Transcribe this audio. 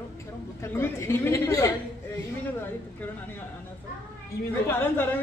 결혼 못할 것 같아. 이민호도 아직도 결혼 안 해서. 이민호. 다른 사람.